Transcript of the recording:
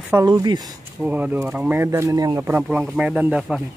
Dava Lubis. Waduh, orang Medan ini yang nggak pernah pulang ke Medan, Dava nih.